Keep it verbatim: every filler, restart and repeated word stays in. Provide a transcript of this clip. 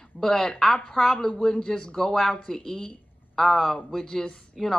But I probably wouldn't just go out to eat uh, with just, you know,